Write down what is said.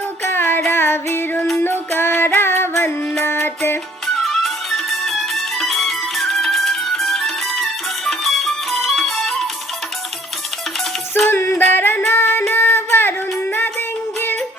വിരുന്നുകാരാ വിരുന്നുകാരാ വന്നാട്ടെ. സുന്ദരനാണ് വരുന്നതെങ്കിൽ.